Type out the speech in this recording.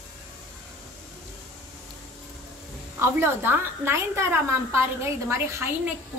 அவ்வளோதான். நயன்தாரா மேம் பாருங்க, இது மாதிரி ஹை நெக்.